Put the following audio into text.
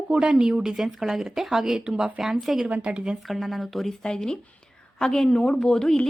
ಕೂಡ ನ್ಯೂ ಡಿಸೈನ್ಸ್ಗಳಾಗಿರುತ್ತೆ. ಹಾಗೆ ತುಂಬ ಫ್ಯಾನ್ಸಿಯಾಗಿರುವಂಥ ಡಿಸೈನ್ಸ್ಗಳನ್ನ ನಾನು ತೋರಿಸ್ತಾ ಇದ್ದೀನಿ. ಹಾಗೆ ನೋಡ್ಬೋದು ಇಲ್ಲಿ.